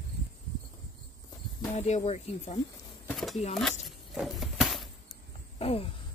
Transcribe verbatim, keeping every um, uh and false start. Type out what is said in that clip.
No idea where it came from, to be honest. Oh.